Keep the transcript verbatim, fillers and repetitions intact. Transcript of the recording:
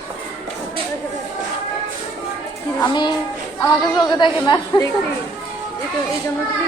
আমি আমাকে চোখে দেখে না। দেখছি, এই জন্য।